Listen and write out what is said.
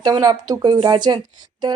સાંત્વન આપતું કહ્યું, રાજન!